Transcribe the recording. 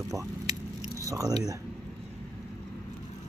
ಸಖತ್ತಾಗಿದೆ.